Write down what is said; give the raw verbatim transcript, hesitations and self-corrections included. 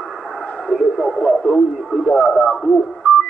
Et là, son quattro, il est pris dans, dans l'eau.